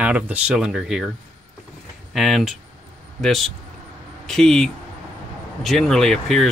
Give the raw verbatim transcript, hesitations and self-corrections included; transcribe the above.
Out of the cylinder here, and this key generally appears.